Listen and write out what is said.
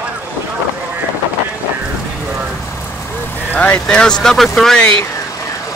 All right, there's number 3.